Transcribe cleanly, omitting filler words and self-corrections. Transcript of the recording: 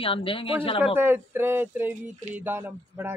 हम देंगे। कोशिश करते हैं 3 3 20 3 दाना बड़ा।